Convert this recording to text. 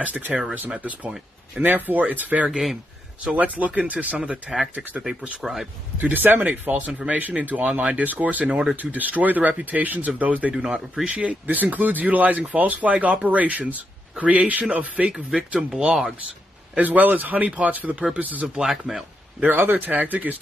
Domestic terrorism at this point, and therefore it's fair game. So let's look into some of the tactics that they prescribe to disseminate false information into online discourse in order to destroy the reputations of those they do not appreciate. This includes utilizing false flag operations, creation of fake victim blogs, as well as honeypots for the purposes of blackmail. Their other tactic is